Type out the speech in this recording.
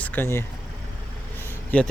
Є.